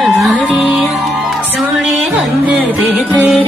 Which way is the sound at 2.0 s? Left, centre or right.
Right.